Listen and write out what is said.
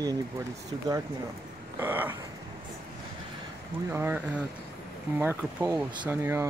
Anybody, it's too dark now. We are at Marco Polo, Sanya.